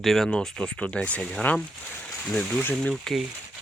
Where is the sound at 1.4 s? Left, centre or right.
Left.